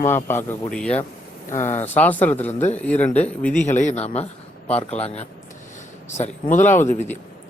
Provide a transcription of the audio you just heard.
பார்க்கக்கூடிய சாஸ்திரத்திலிருந்து இரண்டு விதிகளை நாம் பார்க்கலாங்க. சரி, முதலாவது விதி.